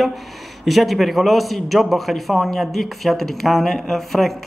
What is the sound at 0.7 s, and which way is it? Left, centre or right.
A man's voice, centre.